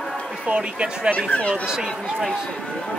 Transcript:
before he gets ready for this evening's racing.